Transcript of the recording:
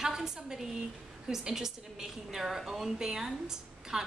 How can somebody who's interested in making their own band contact?